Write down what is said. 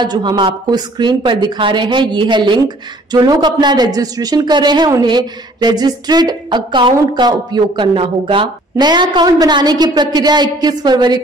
जो हम आपको स्क्रीन पर दिखा रहे हैं ये है लिंक। जो लोग अपना रजिस्ट्रेशन कर रहे हैं उन्हें रजिस्टर्ड अकाउंट का उपयोग करना होगा। नया अकाउंट बनाने की प्रक्रिया 21 फरवरी।